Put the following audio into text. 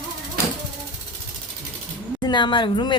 આજના અમારે રૂમે.